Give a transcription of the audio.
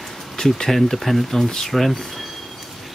210 dependent on strength.